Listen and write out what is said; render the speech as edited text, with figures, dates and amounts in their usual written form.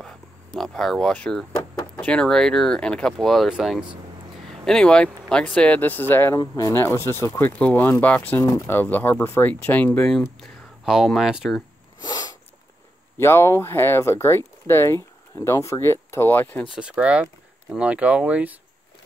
Not power washer, generator, and a couple other things. Anyway, like I said, this is Adam, and that was just a quick little unboxing of the Harbor Freight Chain Boom Haulmaster. Y'all have a great day, and don't forget to like and subscribe. And like always,